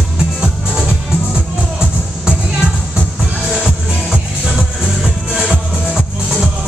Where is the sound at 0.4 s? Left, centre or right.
Centre.